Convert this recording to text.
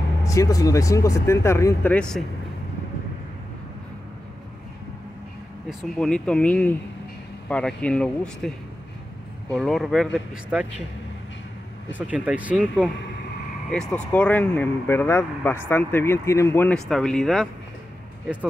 155 70 RIN 13. Es un bonito mini para quien lo guste. Color verde pistache. Es 85. Estos corren en verdad bastante bien, tienen buena estabilidad. Estos